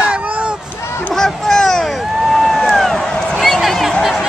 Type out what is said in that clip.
Give him a high five.